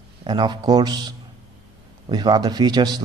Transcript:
And of course we have other features.